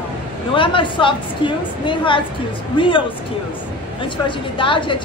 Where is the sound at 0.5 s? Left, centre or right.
Centre.